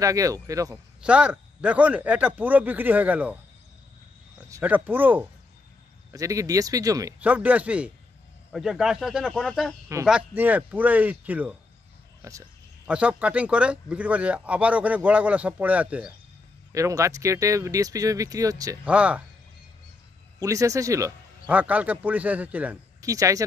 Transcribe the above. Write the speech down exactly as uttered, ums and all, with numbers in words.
আগেও এরকম? স্যার দেখুন, এটা পুরো বিক্রি হয়ে গেল। আচ্ছা। এটা পুরো। আচ্ছা, এটা কি ডিএসপির জমি? সব ডিএসপি। ওই যে গাছটা আছে না কোনাতে, ও গাছ নিয়ে পুরো এই ছিল। আচ্ছা। আর সব কাটিং করে বিক্রি করে, আবার ওখানে গোড়া গোড়া সব পড়ে আছে। এরকম গাছ কেটে ডিএসপি জমি বিক্রি হচ্ছে? হ্যাঁ। পুলিশ এসেছিল? হ্যাঁ, কালকে পুলিশ এসেছিলেন। কি চাইছেন?